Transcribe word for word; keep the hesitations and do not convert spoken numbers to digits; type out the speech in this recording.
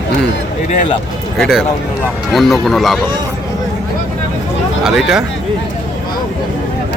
হুম। এটাই লাভ। এটা অন্য লাভ। অন্য কোনো লাভ হবে না। আর এটা?